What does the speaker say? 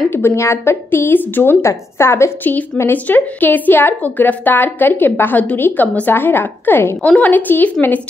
की बुनियाद पर 30 जून तक साबिक chief minister KCR को गिरफ्तार करके बहादुरी का मुजाहिरा करें। उन्होंने चीफ मिनिस्टर।